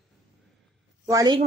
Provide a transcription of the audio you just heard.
Wa alaikum.